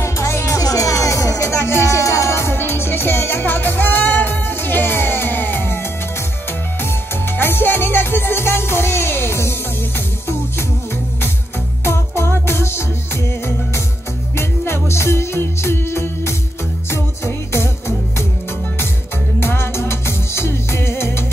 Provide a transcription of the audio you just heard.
哎，谢谢，谢谢大哥，谢谢大哥鼓励，谢谢杨桃哥哥，谢谢，感谢您的支持跟鼓励。花花的世界，原来我是一只酒醉的蝴蝶，在那一种世界。